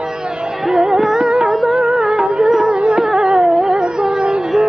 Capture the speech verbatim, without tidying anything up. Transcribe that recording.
(no speech)